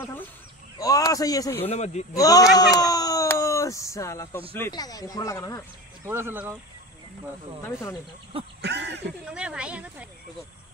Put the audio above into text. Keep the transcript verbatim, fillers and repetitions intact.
ओ सही है सही है। ओ साला कंप्लीट। ये थोड़ा लगाना, हाँ थोड़ा सा लगाओ, तभी थोड़ा नहीं था। मेरा भाई आएगा थोड़ा। रुको।